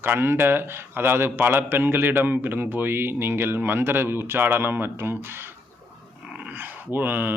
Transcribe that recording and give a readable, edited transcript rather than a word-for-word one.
கண்ட, அதாவது பல பெண்களிடம் இருந்து போய் நீங்கள் மந்திர உச்சாடனம் மற்றும்.